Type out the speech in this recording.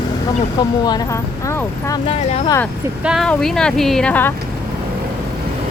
ขมุกขมัวนะคะ อ้าวข้ามได้แล้วค่ะ 19 วินาทีนะคะ